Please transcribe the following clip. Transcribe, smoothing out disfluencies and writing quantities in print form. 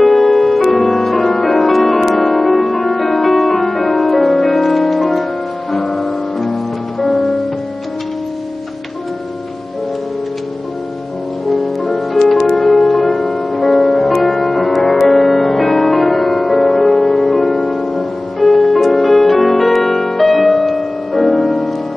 (no speech)